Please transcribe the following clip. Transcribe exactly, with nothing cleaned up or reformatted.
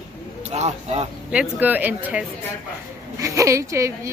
Ah, ah. Let's go and test H I V.